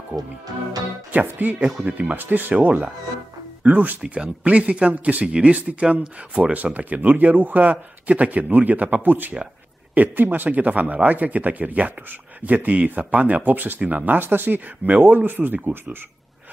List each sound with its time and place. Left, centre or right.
0.1 s speech: centre
1.6 s speech: centre
2.1 s speech: right